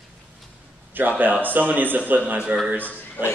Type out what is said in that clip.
Drop out. Someone needs to flip my burgers.